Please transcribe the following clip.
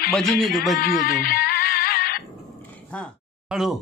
बजने दो, बजने दो। हाँ, पढ़ो।